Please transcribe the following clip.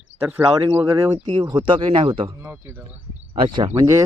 तर फ्लॉवरिंग वगैरे होती, होतं काही नाही होतं? नव्हती दवा. अच्छा, म्हणजे.